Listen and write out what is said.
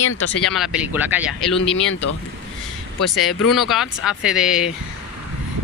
Se llama la película, calla, El hundimiento. Pues Bruno Ganz hace de.